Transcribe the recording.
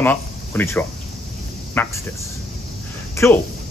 様、こんにちは。マックスです。今日、